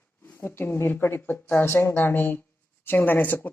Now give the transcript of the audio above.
कोथिंबीर, कढीपत्ता, शेंगदाणे, शेंगदाण्याचं कूट.